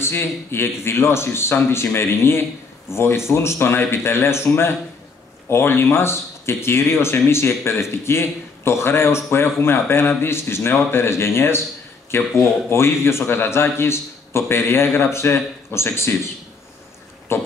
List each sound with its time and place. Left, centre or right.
0.0 s a man's voice: left
17.3 s a man's voice: left